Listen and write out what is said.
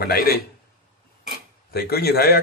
Mình đẩy đi. Thì cứ như thế.